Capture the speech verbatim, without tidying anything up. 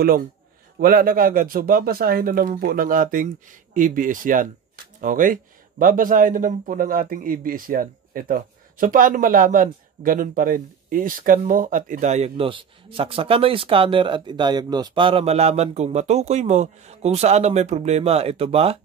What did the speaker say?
Gulong. Wala na kagad. So, babasahin na naman po ng ating E B S yan. Okay? Babasahin na naman po ng ating E B S yan. Ito. So, paano malaman? Ganun pa rin. I-scan mo at i-diagnose. Saksakan ng scanner at i-diagnose para malaman kung matukoy mo kung saan ang may problema. Ito ba?